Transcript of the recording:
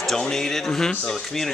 Donated, so the community.